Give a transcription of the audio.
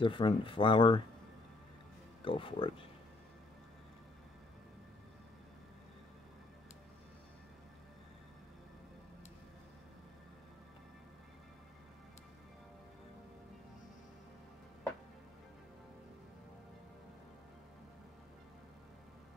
Different flower, go for it.